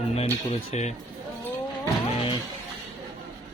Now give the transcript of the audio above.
উন্নয়ন করেছে অনেক।